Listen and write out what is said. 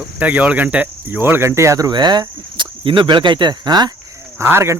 ಕರೆಕ್ಟಾಗಿ 7 ಗಂಟೆ, 7 ಗಂಟೆ ಆದ್ರೂ ಇನ್ನೂ ಬೆಳಕೈತೆ. ಹಾಂ, 6 ಗಂಟೆ.